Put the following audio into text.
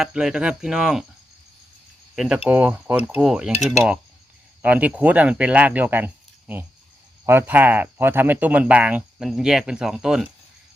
เลยนะครับพี่น้อง เป็นตะโกโคนคู่อย่างที่บอก ตอนที่คุดอะมันเป็นรากเดียวกันนี่ พอผ่าพอทำให้ตุ้มมันบาง มันแยกเป็นสองต้น